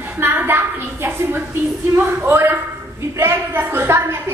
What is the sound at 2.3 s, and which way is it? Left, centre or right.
A woman's voice, right.